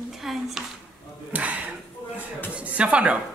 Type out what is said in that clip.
你看一下。哎，先放这吧。